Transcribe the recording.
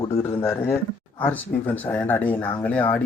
போட்டுக்கிட்டு இருந்தார். RCB fans, ஏன்டா டேய் நாங்களே ஆடி.